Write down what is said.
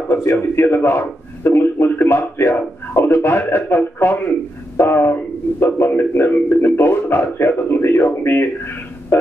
Was die Offiziere sagen, das muss gemacht werden. Aber sobald etwas kommt, dass man mit einem Boot rausfährt, dass man sich irgendwie